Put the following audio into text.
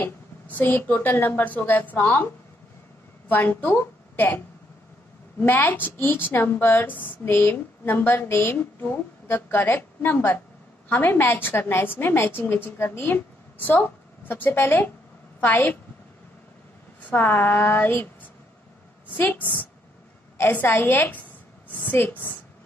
सो ये total numbers हो गए from 1 to 10। Match each number name to the correct number. हमें मैच करना है, इसमें मैचिंग करनी है। सो सबसे पहले 5 5 6 SIX 6।